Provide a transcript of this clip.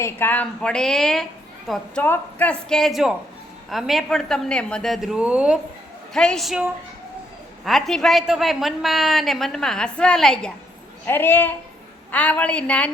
કામ પડે તો ચોક્કસ કહેજો, અમે પણ તમને મદદરૂપ થઈશું. હાથીભાઈ તો ભાઈ મનમાં ને મનમાં હસવા લાગ્યા, અરે આ વળી નાની.